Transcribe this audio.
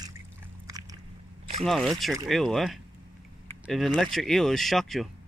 It's not electric eel, eh? If electric eel, it shock you.